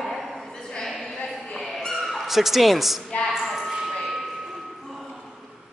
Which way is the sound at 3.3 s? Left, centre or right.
Centre.